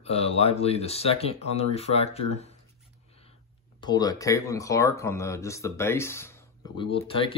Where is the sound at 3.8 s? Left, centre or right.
Centre.